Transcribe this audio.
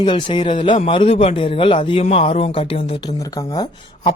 செய்யறதுல மருதுபாண்டியர்கள் அதிகமாக ஆர்வம் காட்டி வந்துட்டு இருந்திருக்காங்க.